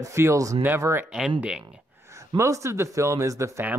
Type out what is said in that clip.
Feels never ending. Most of the film is the family.